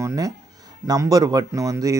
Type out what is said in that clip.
உடனே number button வந்து.